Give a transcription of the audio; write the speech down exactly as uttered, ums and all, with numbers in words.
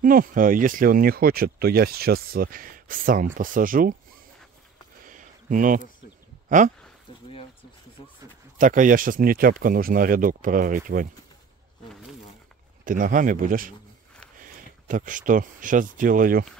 Ну, если он не хочет, то я сейчас сам посажу. Но... А? Так, а я сейчас, мне тяпка нужна, рядок прорыть, Вань. Ты ногами будешь? Так что сейчас сделаю.